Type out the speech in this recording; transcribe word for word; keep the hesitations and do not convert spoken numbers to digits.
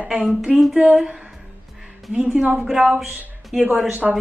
Em trinta, vinte e nove graus e agora está